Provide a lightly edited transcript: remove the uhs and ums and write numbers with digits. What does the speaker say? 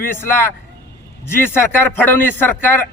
20ला जी सरकार फडणवीस सरकार.